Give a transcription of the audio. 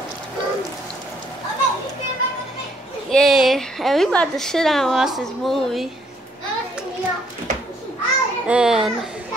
Yeah, and we about to sit down and watch this movie. And.